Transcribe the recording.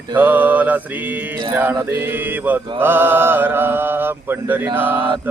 Vitthal Shri Dnyandev Tukaram Pandharinath.